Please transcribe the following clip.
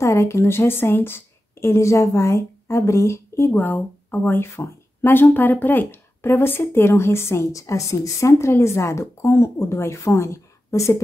Aqui nos recentes, ele já vai abrir igual ao iPhone. Mas não para por aí. Para você ter um recente assim centralizado como o do iPhone, você